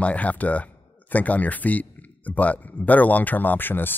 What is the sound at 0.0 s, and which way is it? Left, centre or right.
Speech, left.